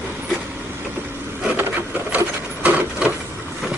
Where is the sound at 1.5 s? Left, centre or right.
Right.